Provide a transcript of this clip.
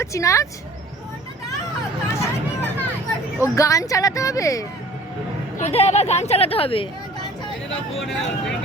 নাচ? ও গান চালাতে হবে? কোথায় আবার গান চালাতে হবে?